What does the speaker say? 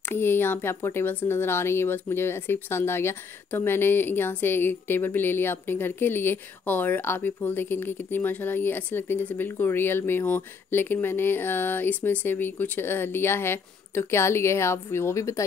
ये यहाँ पे आपको टेबल्स नज़र आ रही है, बस मुझे ऐसे ही पसंद आ गया तो मैंने यहाँ से एक टेबल भी ले लिया अपने घर के लिए। और आप ये फूल देखें इनके कितनी माशाल्लाह ये ऐसे लगते हैं जैसे बिल्कुल रियल में हो। लेकिन मैंने इसमें से भी कुछ लिया है, तो क्या लिया है आप वो भी बताइए।